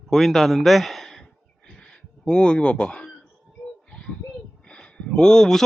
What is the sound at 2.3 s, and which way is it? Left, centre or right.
Speech, centre.